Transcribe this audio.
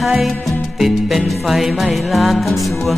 ติดเป็นไฟไม่ลามทั้งสวง